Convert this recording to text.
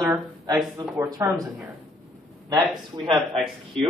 X to the fourth terms in here. Next, we have x cubed.